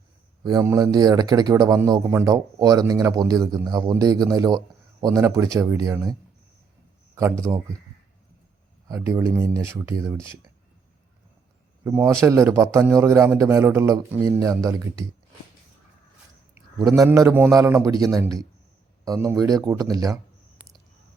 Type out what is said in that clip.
നമ്മളെന്ത് ചെയ്യും, ഇടയ്ക്കിടയ്ക്ക് ഇവിടെ വന്ന് നോക്കുമ്പോണ്ടാവും ഓരോന്നിങ്ങനെ പൊന്തി നിൽക്കുന്നത്. ആ പൊന്തി നിൽക്കുന്നതിൽ ഒന്നിനെ പിടിച്ച വീഡിയോ ആണ്, കണ്ടു നോക്ക്. അടിപൊളി മീനിനെ ഷൂട്ട് ചെയ്ത് പിടിച്ച്. ഒരു മോശമില്ല, ഒരു 500-500 ഗ്രാമിന്റെ മേലോട്ടുള്ള മീനിനെ എന്തായാലും കിട്ടി. ഇവിടെ നിന്ന് തന്നെ ഒരു മൂന്നാലെണ്ണം പിടിക്കുന്നുണ്ട്. അതൊന്നും വീഡിയോ കൂട്ടുന്നില്ല.